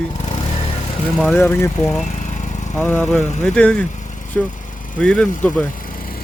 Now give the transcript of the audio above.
ഇനി മല ഇറങ്ങി പോകണം. അത് വേറെ നീറ്റ് റീലെടുത്തോട്ടെ.